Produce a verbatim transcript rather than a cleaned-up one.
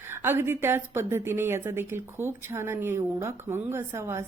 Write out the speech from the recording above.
अगदी त्याच पद्धतीने याचा देखील खूप छान आणि एवढा खमंग असा वास.